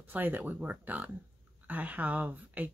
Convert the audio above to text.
Play that we worked on. I have a